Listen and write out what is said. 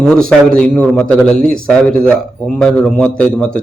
3200 ಮತಗಳಲ್ಲಿ 1935 ಮತ.